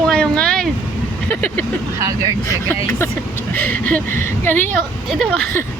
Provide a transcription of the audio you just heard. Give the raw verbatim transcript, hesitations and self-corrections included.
Ngayon guys. Haggard siya, guys. Kasi ito ba?